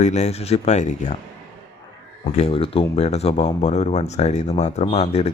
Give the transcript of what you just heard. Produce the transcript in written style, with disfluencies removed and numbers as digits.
Relationship ആയിരിക്കാം. Okay, ഒരു തൂമ്പയുടെ സ്വഭാവം പോലെ ഒരു വൺ സൈഡിൽ നിന്ന് മാത്രം മാന്തി.